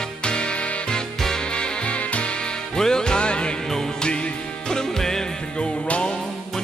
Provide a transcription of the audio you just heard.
Well, I ain't no thief, but a man can go wrong when